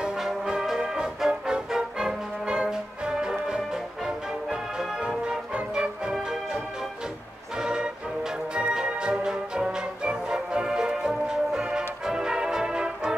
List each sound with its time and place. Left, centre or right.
0.0 s music: centre
6.1 s organ: centre
7.5 s music: centre